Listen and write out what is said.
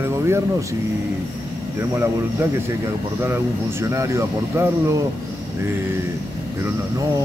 El gobierno, si tenemos la voluntad que si hay que aportar a algún funcionario, aportarlo, pero no.